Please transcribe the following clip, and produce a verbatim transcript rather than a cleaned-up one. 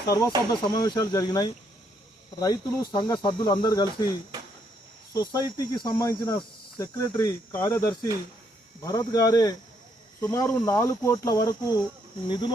సర్వసభ్య సమావేశాలు జరిగినాయి. రైతులు, సంఘ సభ్యులు అందరూ కలిసి సొసైటీకి సంబంధించిన సెక్రటరీ, కార్యదర్శి భరత్ గారే సుమారు నాలుగు కోట్ల వరకు నిధులు.